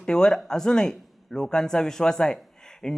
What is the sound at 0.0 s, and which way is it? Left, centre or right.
Speech, centre.